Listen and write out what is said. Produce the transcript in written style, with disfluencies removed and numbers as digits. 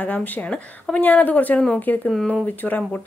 ആകാംക്ഷയാണ്. അപ്പോൾ ഞാനത് കുറച്ച് നേരം നോക്കി നിന്നു. വിച്ചു റംബൂട്ടാൻ.